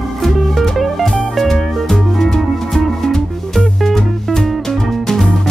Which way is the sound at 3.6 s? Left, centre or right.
Centre.